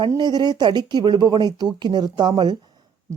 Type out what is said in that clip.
கண்ணெதிரே தடுக்கி விழுபவனை தூக்கி நிறுத்தாமல்.